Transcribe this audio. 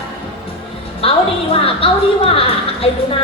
เป้าดีว่ะเป้าดีว่ะไอ้ลูนา